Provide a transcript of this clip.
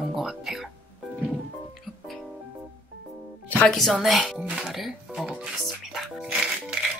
것 같아요. 이렇게. 자기 전에 오메가를 먹어보겠습니다.